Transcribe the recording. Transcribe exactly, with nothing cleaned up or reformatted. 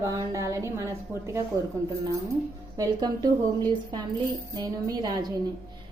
బాగుండాలని మనస్ఫూర్తిగా కోరుకుంటున్నాము. Welcome to Home Leaves family. నేను మీ రాజీని.